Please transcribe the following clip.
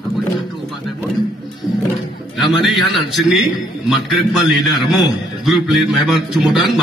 Namane ian an·chingni matgrikgipa leader mo, group leader maiba chimotan.